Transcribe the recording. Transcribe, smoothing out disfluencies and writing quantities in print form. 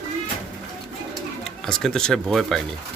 আজ কিন্তু সে ভয় পায়নি।